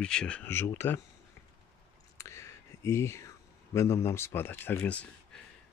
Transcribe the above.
Się żółte i będą nam spadać. Tak więc.